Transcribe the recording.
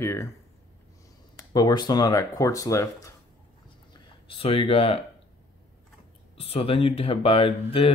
Here, but we're still not at quartz left. So you got, so then you'd have buy this.